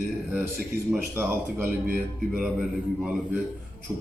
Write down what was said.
8 maçta 6 galibiyet, bir beraberlik, bir mağlubiyet. Çok.